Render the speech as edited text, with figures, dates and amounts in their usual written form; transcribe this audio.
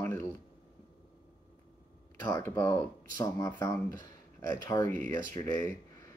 Wanted to talk about something I found at Target yesterday.